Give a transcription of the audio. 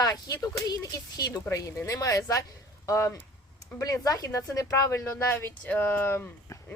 Захід України і схід України. Немає блін, західна — це неправильно навіть.